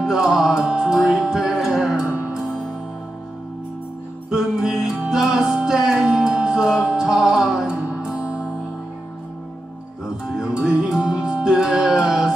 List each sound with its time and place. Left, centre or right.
0.0 s music: centre
4.3 s music: centre
10.2 s music: centre